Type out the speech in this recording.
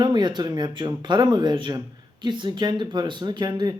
Mı yatırım yapacağım? Para mı vereceğim? Gitsin kendi parasını kendi.